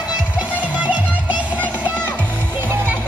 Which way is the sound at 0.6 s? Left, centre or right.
Right.